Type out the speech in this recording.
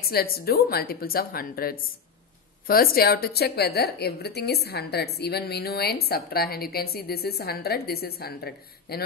Next, let's do multiples of hundreds. First, you have to check whether everything is hundreds, even minuend, subtrahend. You can see this is 100, this is 100. Then